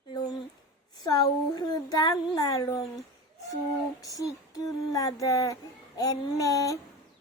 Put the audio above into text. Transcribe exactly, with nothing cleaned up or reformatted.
സൗഹൃദങ്ങളും സൂക്ഷിക്കുന്നത് എന്നെ.